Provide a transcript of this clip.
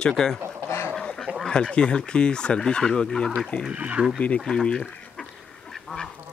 चुका है, हल्की हल्की सर्दी शुरू हो गई है। देखें धूप भी निकली हुई है।